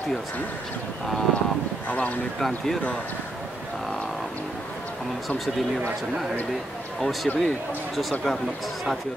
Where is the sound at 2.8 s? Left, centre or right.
Left.